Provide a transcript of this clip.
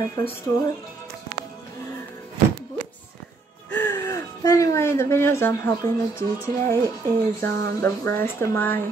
Revostor. Whoops. Anyway, the videos I'm hoping to do today is the rest of my